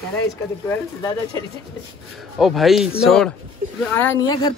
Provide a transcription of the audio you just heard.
इसका तो 12 से ज्यादा अच्छा रिजल्ट। ओ भाई छोड़, आया नहीं है घर।